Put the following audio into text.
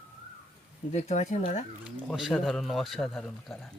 দেখতে পাচ্ছেন দাদা? অসাধারণ অসাধারণ কালার।